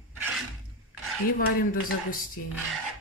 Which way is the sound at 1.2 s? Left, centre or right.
Left.